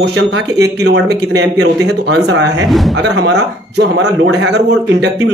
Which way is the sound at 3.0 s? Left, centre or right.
Right.